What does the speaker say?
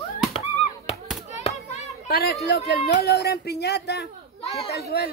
Para lo que no logren piñata, quita el suelo.